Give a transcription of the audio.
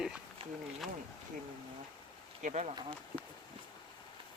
K1นู่น K1เนาะเก็บแล้วเหรอ?